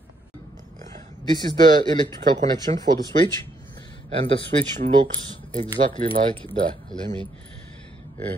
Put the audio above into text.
This is the electrical connection for the switch, and the switch looks exactly like that. Let me